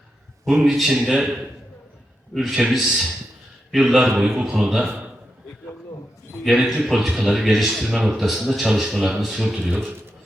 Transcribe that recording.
Bunun için de ülkemiz yıllar boyu bu konuda gerekli politikaları geliştirme noktasında çalışmalarını sürdürüyor.